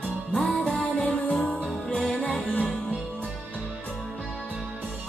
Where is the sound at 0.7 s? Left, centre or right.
Left.